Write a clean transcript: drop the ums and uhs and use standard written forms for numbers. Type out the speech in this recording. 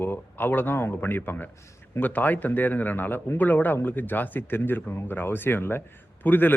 அவ்வளோதான் அவங்க பண்ணியிருப்பாங்க. உங்கள் தாய் தந்தையருங்கிறனால உங்களை விட அவங்களுக்கு ஜாஸ்தி தெரிஞ்சிருக்கணுங்கிற அவசியம் இல்லை. புரிதல்.